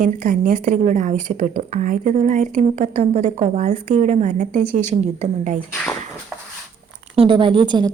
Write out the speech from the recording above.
കന്യാസ്ത്രീകളോട് ആവശ്യപ്പെട്ടു. 1939 കോവാൽസ്കിയുടെ മരണത്തിന് ശേഷം യുദ്ധമുണ്ടായി. ഇത് വലിയ.